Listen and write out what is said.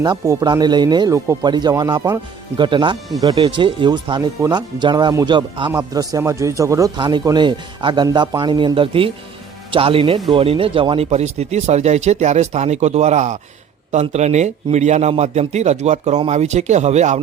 પોપડાને લઈને લોકો પડી જવાના પણ ઘટના ઘટે છે એવું સ્થાનિકોના જણાવ્યા મુજબ. આમ આપ દ્રશ્યમાં જોઈ શકો છો, સ્થાનિકોને આ ગંદા પાણીની અંદરથી ચાલીને દોડીને જવાની પરિસ્થિતિ સર્જાય છે. ત્યારે સ્થાનિકો દ્વારા તંત્રને મીડિયાના માધ્યમથી રજૂઆત કરવામાં આવી છે કે હવે.